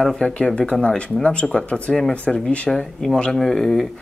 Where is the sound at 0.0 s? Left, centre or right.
Centre.